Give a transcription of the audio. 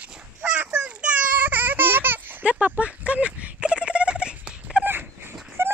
Yeah. Da, Papa, come na. Come na.